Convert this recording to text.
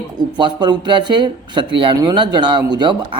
ઉપવાસ પર ઉતર્યા છે. ક્ષત્રિયાણીઓના જણાવ્યા મુજબ.